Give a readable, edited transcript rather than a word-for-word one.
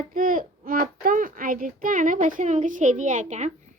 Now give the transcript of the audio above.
അത് മൊത്തം അഴുക്കാണ്, പക്ഷെ നമുക്ക് ശരിയാക്കാം.